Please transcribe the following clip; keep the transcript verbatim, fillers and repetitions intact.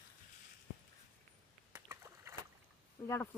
We got a